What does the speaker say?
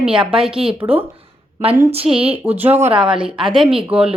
మీ అబ్బాయికి ఇప్పుడు మంచి ఉద్యోగం రావాలి, అదే మీ గోల్.